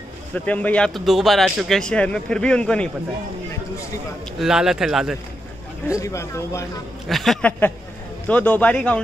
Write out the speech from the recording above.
सत्यम भैया आप तो दो बार आ चुके हैं शहर में, फिर भी उनको नहीं पता है। दूसरी बार। लालच है, लालच। दूसरी बार, दो बार नहीं। तो दो बार ही काउंट।